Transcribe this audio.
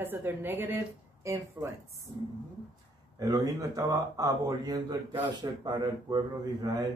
Of their negative influence. Elohim no estaba aboliendo el kasher para el pueblo de Israel.